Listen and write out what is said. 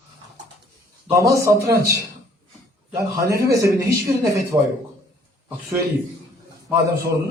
Dama satranç. Yani Hanefi mezhebinde hiçbirinde fetva yok. Bak söyleyeyim. Madem sordunuz.